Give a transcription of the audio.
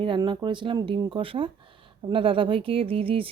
রান্না করেছিলাম ডিম কষা, আপনার দাদাভাইকে দিয়ে দিয়েছি।